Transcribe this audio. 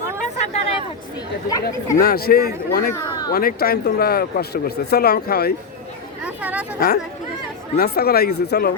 না, সেই অনেক অনেক টাইম তোমরা কষ্ট করছো। চলো আমি খাওয়াই। হ্যাঁ, নাস্তা করাই গেছে, চলো।